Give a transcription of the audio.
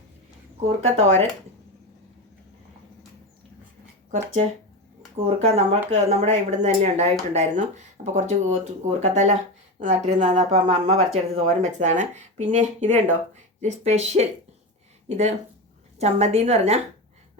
കൂർക്ക തോരൻ, കുറച്ച് കൂർക്ക നമ്മൾക്ക് നമ്മുടെ ഇവിടുന്ന് തന്നെ ഉണ്ടായിട്ടുണ്ടായിരുന്നു. അപ്പോൾ കുറച്ച് കൂർക്കത്തല നട്ടിരുന്നതാണ്. അപ്പോൾ അമ്മ പറിച്ചെടുത്ത് തോരൻ വെച്ചതാണ്. പിന്നെ ഇത് കണ്ടോ, ഇത് സ്പെഷ്യൽ, ഇത് ചമ്മന്തി എന്ന് പറഞ്ഞാൽ.